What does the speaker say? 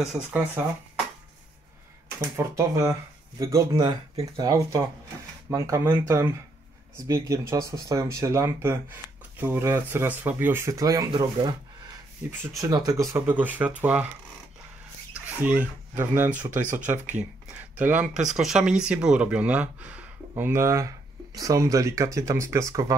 S-klasa. Komfortowe, wygodne, piękne auto. Mankamentem z biegiem czasu stają się lampy, które coraz słabiej oświetlają drogę. I przyczyna tego słabego światła tkwi we wnętrzu tej soczewki. Te lampy z kloszami nic nie było robione. One są delikatnie tam spiaskowane.